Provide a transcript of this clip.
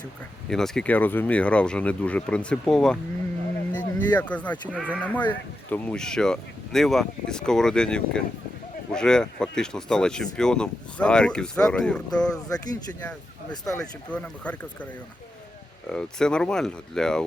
І, наскільки я розумію, гра вже не дуже принципова, Ніякого значення вже немає. Тому що Нива із Сковородинівки вже фактично стала чемпіоном Харківського За тур району. до закінчення ми стали чемпіонами Харківського району. Це нормально для